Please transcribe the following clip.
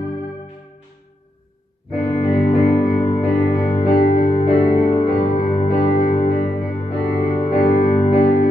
(no speech)